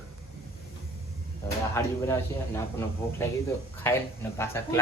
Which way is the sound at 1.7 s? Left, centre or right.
Centre.